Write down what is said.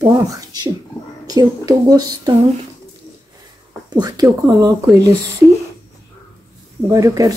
Suporte que eu tô gostando, porque eu coloco ele assim. Agora eu quero